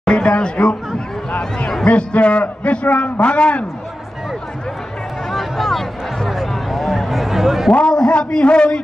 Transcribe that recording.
Dance group, Mr. Bisram Bhagan. Well, happy Holi.